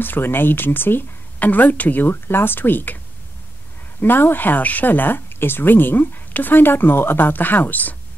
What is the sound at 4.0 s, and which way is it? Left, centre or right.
Speech, left.